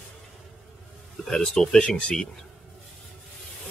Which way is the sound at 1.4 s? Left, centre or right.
Centre.